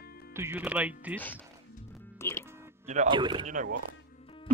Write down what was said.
Do you like this? You know what?